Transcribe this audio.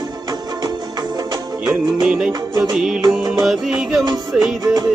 என் நினைப்பதிலும் அதிகம் செய்த.